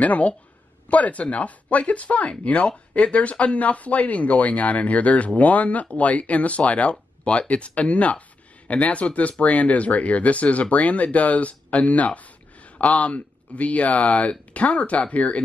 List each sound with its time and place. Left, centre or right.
0.0 s speech: left